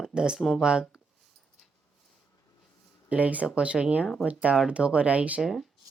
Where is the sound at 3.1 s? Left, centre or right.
Right.